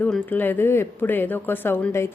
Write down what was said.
ఉండలేదు. ఎప్పుడు ఏదో ఒక సౌండ్ అయితే.